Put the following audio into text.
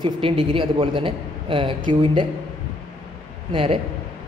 15 degree, അതുപോലെ തന്നെ ക്യൂവിന്റെ നേരെ.